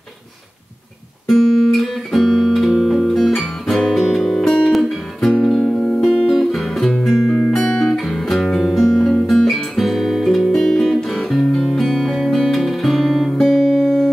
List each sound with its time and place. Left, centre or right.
1.2 s guitar: centre
3.3 s music: centre
9.3 s guitar: centre
11.4 s music: centre